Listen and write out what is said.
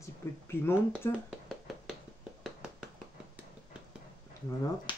Petit peu de piment. Voilà.